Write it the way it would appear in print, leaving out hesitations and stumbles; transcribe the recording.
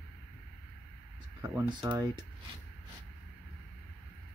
Just cut one side.